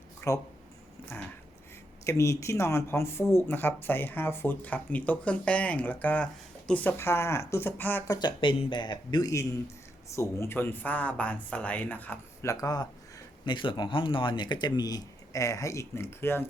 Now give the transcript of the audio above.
ครบ จะมีที่นอนพร้อมฟูกนะครับไซส์5ฟุตครับ มีโต๊ะเครื่องแป้ง แล้วก็ตู้เสื้อผ้า ตู้เสื้อผ้าก็จะเป็นแบบ built-in สูงชนฝ้าบานสไลด์นะครับ แล้วก็ ในส่วนของห้องนอนเนี่ยก็จะมีแอร์ให้อีกหนึ่งเครื่อง